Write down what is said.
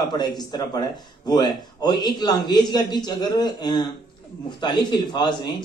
पढ़े, किस तरह पढ़े, वो है। और एक लैंग्वेज के बीच अगर मुख्तलिफ अल्फाज में।